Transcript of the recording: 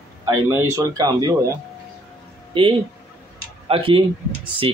Ahí me hizo el cambio, ¿verdad? Y aquí sí.